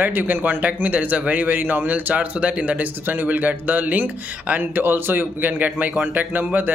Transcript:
You can contact me. There is a very, very nominal charge for that. In the description you will get the link, and also you can get my contact number.